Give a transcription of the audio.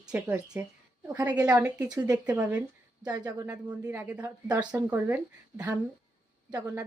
ইচ্ছে করছে। ওখানে গেলে অনেক কিছু দেখতে পাবেন। জয় জগন্নাথ মন্দির আগে দর্শন করবেন, ধাম জগন্নাথ।